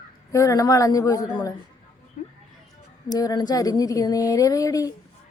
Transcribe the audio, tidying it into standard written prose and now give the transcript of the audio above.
ഒരെണ്ണം വളഞ്ഞു പോയി സുധമോളെ. ഒരെണ്ണം ചരിഞ്ഞിരിക്കുന്നു. നേരെ വേടി.